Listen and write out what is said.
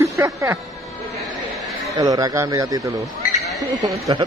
Kalau Raka lihat itu loh.